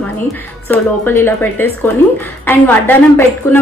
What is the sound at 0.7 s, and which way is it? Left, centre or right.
A woman's voice, centre.